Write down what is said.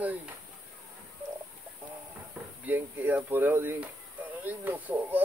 Ay. Bien que ya por eso dije, ay, los sobas.